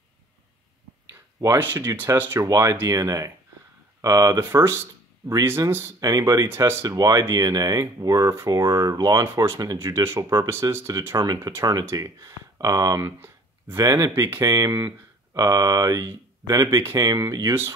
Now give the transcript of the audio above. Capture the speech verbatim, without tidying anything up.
Why should you test your Y D N A? Uh, the first reasons anybody tested Y D N A were for law enforcement and judicial purposes to determine paternity. Um, then it became uh, then it became useful.